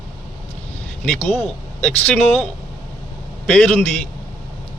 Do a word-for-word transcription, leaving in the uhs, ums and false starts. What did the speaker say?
నీకు ఎక్స్ట్రీము పేరుంది.